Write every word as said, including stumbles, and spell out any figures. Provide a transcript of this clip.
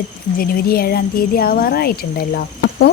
ജനുവരി ഏഴാം തീയതി ആവാറായിട്ടുണ്ടല്ലോ. അപ്പോൾ.